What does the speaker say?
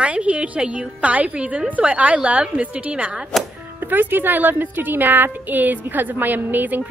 I'm here to tell you 5 reasons why I love Mr. DMath. The first reason I love Mr. DMath is because of my amazing